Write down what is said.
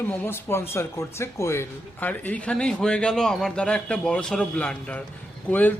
Momo sponsor করছে কোয়েল। আর এইখানেই হয়ে গেল আমার দ্বারা একটা বড়সড় ব্লান্ডার। কোয়েল।